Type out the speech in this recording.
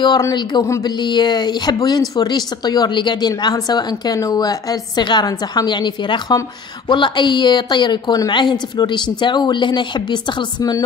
نلقاوهم باللي يحبوا ينتفوا الريش الطيور اللي قاعدين معاهم، سواء كانوا الصغار نتاعهم يعني فراخهم ولا اي طير يكون معاه ينتفلوا الريش نتاعو، ولا هنا يحب يستخلص منه.